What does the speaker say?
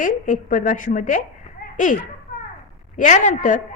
एक पद राशीमध्ये येईल. यानंतर.